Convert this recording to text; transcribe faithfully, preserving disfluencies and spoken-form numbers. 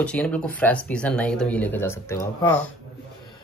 चाहिए ना, बिल्कुल फ्रेश पीस है, नहीं एकदम ये लेके जा सकते हो आप। हाँ।